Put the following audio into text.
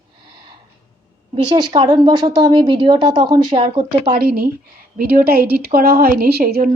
বিশেষ কারণবশত আমি ভিডিওটা তখন শেয়ার করতে পারিনি, ভিডিওটা এডিট করা হয়নি, সেই জন্য।